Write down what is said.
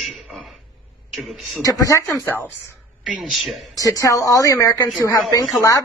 To protect themselves, to tell all the Americans who have been collaborating.